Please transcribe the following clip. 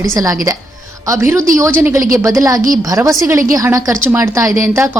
ಹೊರಡಿಸಲಾಗಿದೆ. ಅಭಿವೃದ್ಧಿ ಯೋಜನೆಗಳಿಗೆ ಬದಲಾಗಿ ಭರವಸೆಗಳಿಗೆ ಹಣ ಖರ್ಚು ಮಾಡ್ತಾ ಇದೆ ಅಂತ.